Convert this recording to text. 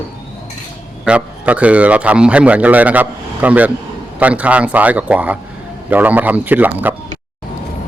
ครับก็คือเราทำให้เหมือนกันเลยนะครับ ก็เป็นด้านข้างซ้ายกับขวา เดี๋ยวเรามาทำชิ้นหลังครับ